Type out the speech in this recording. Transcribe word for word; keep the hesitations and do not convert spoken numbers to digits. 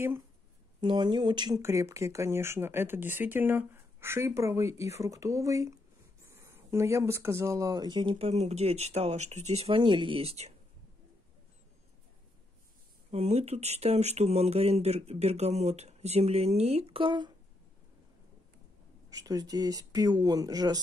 Но они очень крепкие, конечно. Это действительно шипровый и фруктовый. Но я бы сказала, я не пойму, где я читала, что здесь ваниль есть. А мы тут читаем, что мандарин, бергамот, земляника. Что здесь пион, жасмин.